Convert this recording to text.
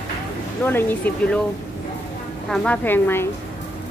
โลละ20 ยูโร ถามว่าแพงไหม